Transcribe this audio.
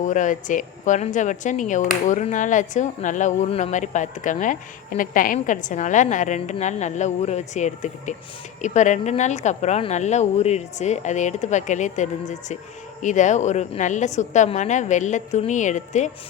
ஊற வச்சேன். குறைஞ்சபட்சம் நீங்கள் ஒரு நாளாச்சும் நல்லா ஊறின மாதிரி பார்த்துக்கோங்க. எனக்கு டைம் கிடச்சனால நான் 2 நாள் நல்லா ஊற வச்சு எடுத்துக்கிட்டேன். இப்போ 2 நாளுக்கு அப்புறம் நல்லா ஊறிடுச்சு. அதை எடுத்து பார்க்கலே தெரிஞ்சிச்சு. இதை ஒரு நல்ல சுத்தமான வெள்ளை துணி எடுத்து.